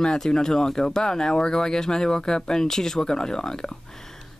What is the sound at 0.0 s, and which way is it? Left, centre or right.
Speech, centre.